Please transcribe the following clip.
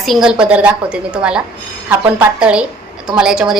Single पदर दाखवते मी तुम्हाला. हा पण पातळ आहे. तुम्हाला याच्यामध्ये.